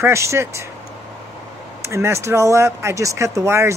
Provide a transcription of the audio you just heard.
Crushed it and messed it all up. I just cut the wires.